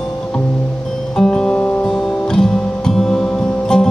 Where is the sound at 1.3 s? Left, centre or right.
Centre.